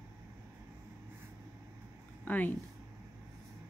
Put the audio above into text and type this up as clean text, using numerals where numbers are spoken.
আইন।